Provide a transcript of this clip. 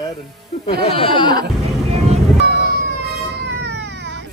And.